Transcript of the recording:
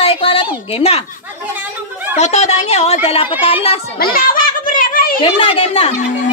Ay, kuha na itong game na. Toto, dangi, oh, dala patalas. Malawa ka, bre, Game na, game na.